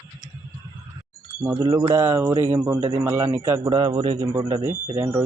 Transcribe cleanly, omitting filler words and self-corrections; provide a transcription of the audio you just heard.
మొదళ్ళు కూడా ఊరేగింపు ఉంటుంది, మళ్ళీ నిక్కాకు కూడా ఊరేగింపు ఉంటుంది. 2 రోజులు.